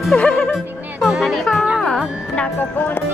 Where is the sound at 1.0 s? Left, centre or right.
Centre.